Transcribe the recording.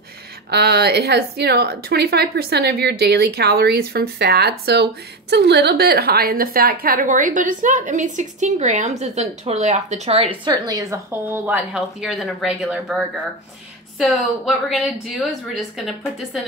It has, you know, 25% of your daily calories from fat, so it's a little bit high in the fat category, but it's not, I mean, 16 grams isn't totally off the chart. It certainly is a whole lot healthier than a regular burger. So what we're gonna do is we're just gonna put this in.